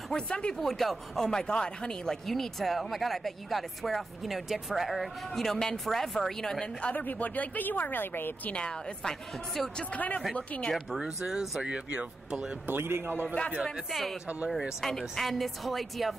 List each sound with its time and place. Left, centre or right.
0.1 s speech: centre
0.6 s speech: centre
2.2 s speech: centre
6.6 s a woman's voice: left
7.0 s speech: left
8.5 s a woman's voice: centre
9.6 s speech: centre
9.9 s a woman's voice: left
11.0 s speech: centre
11.6 s speech: right
12.6 s a man's voice: right
13.8 s speech: centre